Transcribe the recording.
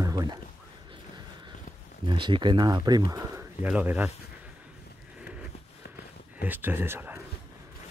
Es buena. Así que nada, primo, ya lo verás. Esto es de solar.